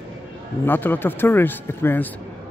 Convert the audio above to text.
Not a lot of tourists, it means.